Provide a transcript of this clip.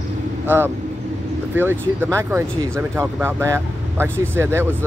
The Philly cheese, the macaroni and cheese, let me talk about that. Like she said, that was